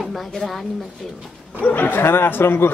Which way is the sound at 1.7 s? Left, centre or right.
Left.